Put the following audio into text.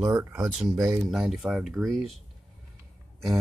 Alert, Hudson Bay, 95 degrees.